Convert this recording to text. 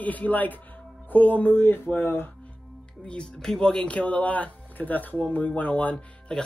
If you like horror movies where these people are getting killed a lot, because that's horror movie 101, like a